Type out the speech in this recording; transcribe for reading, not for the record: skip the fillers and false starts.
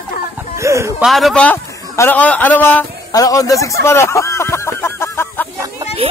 Paano ba? Ano ba? Ano on the 6 pa, no?